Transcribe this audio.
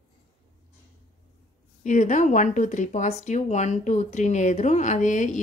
இதுதான் 1 2 3 பாசிட்டிவ் 1 2 3ன்னு எழுதுகிறோம். அதே.